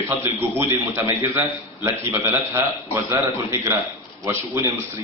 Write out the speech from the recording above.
بفضل الجهود المتميزة التي بذلتها وزارة الهجرة وشؤون المصريين.